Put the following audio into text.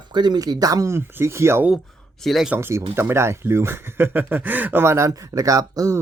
ก็จะมีสีดำสีเขียว สีเลขสองสีผมจำไม่ได้ลืม ประมาณนั้นนะครับเออ